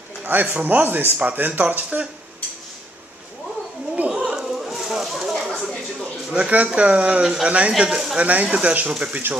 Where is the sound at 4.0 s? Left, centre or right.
Right.